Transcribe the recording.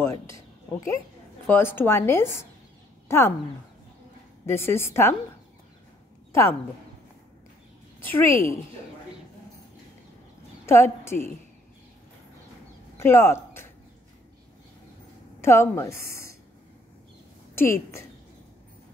Word. Okay. First one is thumb. This is thumb. Thumb. 3, 30, cloth, thermos, teeth.